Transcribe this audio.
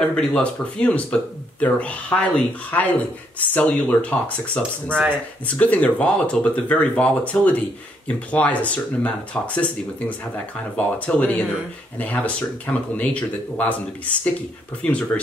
Everybody loves perfumes, but they're highly, highly cellular toxic substances. Right. It's a good thing they're volatile, but the very volatility implies a certain amount of toxicity when things have that kind of volatility and they have a certain chemical nature that allows them to be sticky. Perfumes are very